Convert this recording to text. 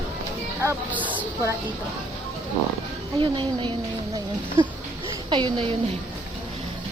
Oops, wala dito. Ayun, ayun, ayun, ayun, ayun. Ayun, ayun, ayun.